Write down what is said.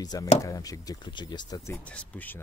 Zamykają się, gdzie kluczyk jest stacyjny. Spójrzcie.